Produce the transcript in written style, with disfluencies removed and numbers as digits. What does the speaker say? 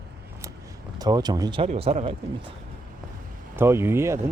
더 정신 차리고 살아가야 됩니다. 더 유의해야 된다.